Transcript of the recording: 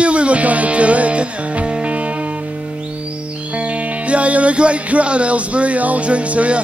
We were going to do it, didn't you? Yeah, you're a great crowd, Aylesbury. I'll drink to you.